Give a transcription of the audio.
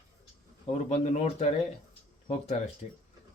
ಅವರು ಬಂದು ನೋಡ್ತಾರೆ, ಹೋಗ್ತಾರೆ ಅಷ್ಟೇ.